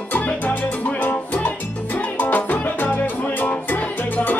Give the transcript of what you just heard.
Métale swing, swing, swing, métale swing, swing.